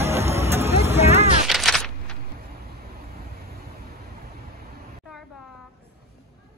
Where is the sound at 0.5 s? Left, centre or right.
Centre.